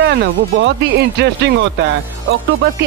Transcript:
है ना वो बहुत ही इंटरेस्टिंग होता है। ऑक्टोपस के।